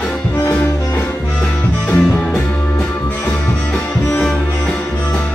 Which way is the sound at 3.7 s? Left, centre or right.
Centre.